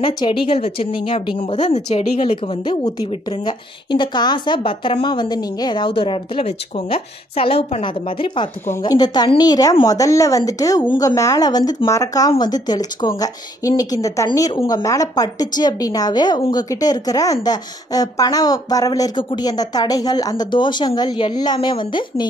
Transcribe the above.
செடிகள் வச்சுருந்தீங்க அப்படிங்கும்போது அந்த செடிகளுக்கு வந்து ஊற்றி விட்டுருங்க. இந்த காசை பத்திரமா வந்து நீங்கள் ஏதாவது ஒரு இடத்துல வச்சுக்கோங்க, செலவு பண்ணாத மாதிரி பார்த்துக்கோங்க. இந்த தண்ணீரை முதல்ல வந்துட்டு உங்கள் மேலே வந்து மறக்காமல் வந்து தெளிச்சுக்கோங்க. இன்னைக்கு இந்த தண்ணீர் உங்கள் மேலே பட்டுச்சு அப்படின்னாவே உங்ககிட்ட இருக்கிற அந்த பண வரவில் இருக்கக்கூடிய அந்த தடைகள், அந்த தோஷங்கள் எல்லாமே வந்து